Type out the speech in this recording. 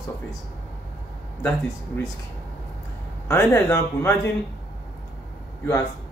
Surface. That is risk. Another example, imagine you are